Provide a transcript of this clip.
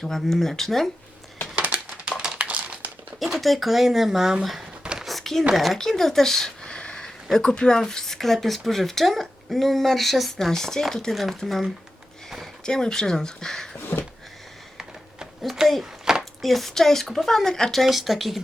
Ładny mleczny. I tutaj kolejny mam z Kindera. Kinder też kupiłam w sklepie spożywczym. Numer 16. I tutaj nawet mam... Gdzie mój przyrząd? Tutaj jest część kupowanych, a część takich.